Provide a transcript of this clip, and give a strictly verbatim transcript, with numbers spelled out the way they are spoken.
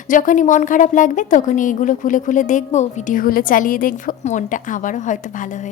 যখনই মন খারাপ লাগবে তখনই এইগুলো খুলে খুলে দেখবো, ভিডিওগুলো চালিয়ে দেখবো, মনটা আবারও হয়তো ভালো হয়ে।